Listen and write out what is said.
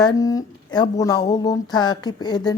Abone olun, takip edin.